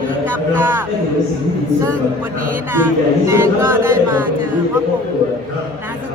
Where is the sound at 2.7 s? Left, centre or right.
Centre.